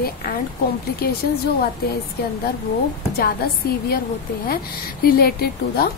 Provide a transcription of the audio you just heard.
And complications जो आते हैं इसके अंदर वो ज़्यादा सीवियर होते हैं related to the.